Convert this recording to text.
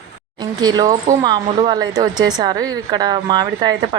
ఇంక ఈ లోపు మామూలు వాళ్ళు అయితే వచ్చేసారు. ఇక్కడ మామిడికాయ అయితే.